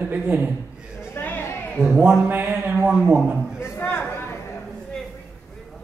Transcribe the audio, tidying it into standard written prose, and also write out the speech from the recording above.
The beginning. With one man and one woman. Yes, sir.